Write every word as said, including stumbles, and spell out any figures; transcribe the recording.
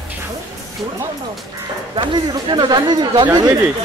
Janhvi जी रुकिए ना, जानवी जी, जानवी जी।